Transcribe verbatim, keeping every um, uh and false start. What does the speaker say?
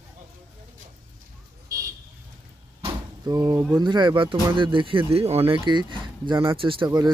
তো বন্ধুরা, এবার তোমাদের দেখিয়ে দিই, অনেকেই জানার চেষ্টা করে।